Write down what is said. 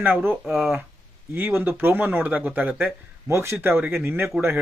ಅವರು ಈ ಒಂದು ಪ್ರೋಮೋ ನೋಡಿದಾಗ ಗೊತ್ತಾಗುತ್ತೆ, ಮೋಕ್ಷಿತ ಅವರಿಗೆ ನಿನ್ನೆ ಕೂಡ.